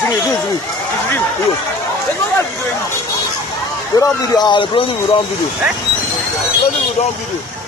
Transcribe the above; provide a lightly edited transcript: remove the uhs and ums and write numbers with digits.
Real, this is real. It's real. Yes. There's no one videoing. They don't video. Ah, the plenty people don't video. Eh? Plenty people don't video.